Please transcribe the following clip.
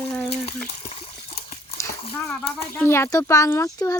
দাঁড়া বাবা। এত পাং মাখতে ভালো।